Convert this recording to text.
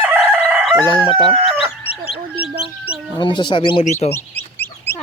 Walang mata? Oo, di ba? Ano masasabi mo dito?